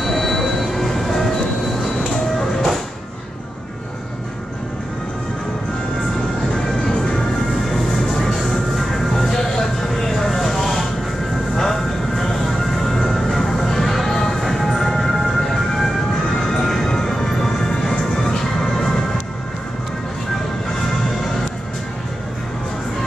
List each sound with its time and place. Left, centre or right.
0.0 s train: centre
2.3 s music: centre
6.6 s music: centre
7.5 s music: centre